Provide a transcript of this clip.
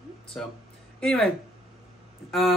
So anyway,